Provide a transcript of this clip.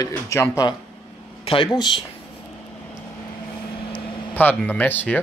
Jumper cables. Pardon the mess here.